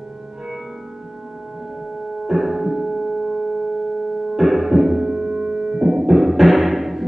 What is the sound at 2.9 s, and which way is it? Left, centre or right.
Music, centre.